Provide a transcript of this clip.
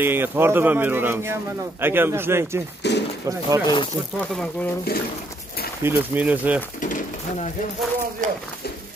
Deganga tortib ham beraveramiz. Akam, ushlangchi. Bir tortaylikchi. Bir tortib ham ko'raverim. Plyus minusi. Mana aka.